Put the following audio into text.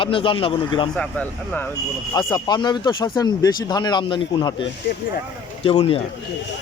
আপনি যান না কোনো গ্রাম? না, আমি বলবো। আচ্ছা, পাবনার ভিতর সবচেয়ে বেশি ধানের আমদানি কোন হাটে? টেবুনিয়া।